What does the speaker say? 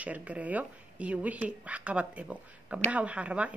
Share gareeyo iyo wixii waxqabad ebo gabdhaha waxaan rabaa.